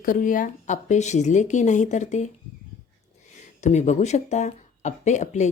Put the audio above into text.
करूया आप्पे शिजले की नाही तर ते. तुम्ही बघू शकता, आप्पे आपले.